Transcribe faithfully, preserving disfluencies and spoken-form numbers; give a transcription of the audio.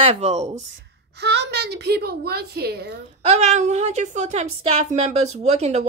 Levels. How many people work here? Around one hundred full-time staff members work in the